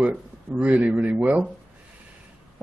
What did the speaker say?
Worked really, really well.